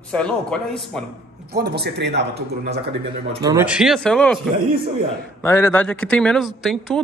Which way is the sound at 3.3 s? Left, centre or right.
Centre.